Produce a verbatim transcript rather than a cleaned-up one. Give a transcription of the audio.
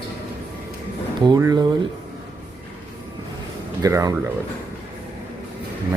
Pool level, ground level.